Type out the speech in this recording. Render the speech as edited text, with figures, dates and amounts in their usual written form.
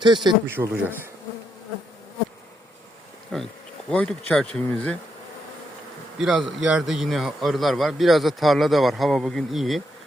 Test etmiş olacağız. Evet, koyduk çerçevemizi. Biraz yerde yine arılar var. Biraz da tarlada var. Hava bugün iyi.